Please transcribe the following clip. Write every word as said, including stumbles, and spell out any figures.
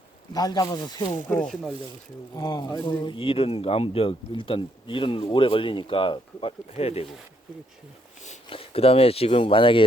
날 잡아서 세우고. 그렇지, 날 잡아 세우고. 어, 아, 이제 일은 아무 저 일단 일은 오래 걸리니까 빠- 해야 되고. 그렇지. 그다음에 지금 만약에.